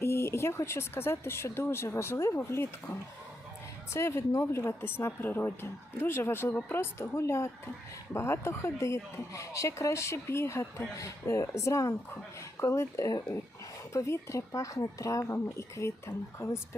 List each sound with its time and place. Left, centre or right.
0.0 s speech: left
3.9 s speech: left